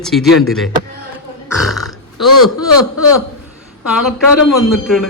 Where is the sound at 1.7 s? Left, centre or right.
Centre.